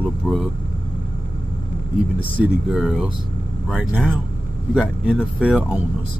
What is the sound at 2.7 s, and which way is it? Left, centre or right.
Speech, centre.